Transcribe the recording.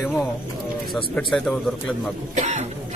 ఏమో సస్పెక్ట్స్ అయితే దొరకలేదు మాకు.